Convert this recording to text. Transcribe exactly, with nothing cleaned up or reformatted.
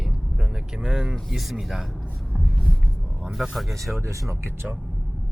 그런 느낌은 있습니다. 어, 완벽하게 제어될 수는 없겠죠.